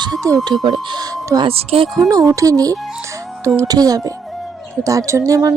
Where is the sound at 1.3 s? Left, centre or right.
Right.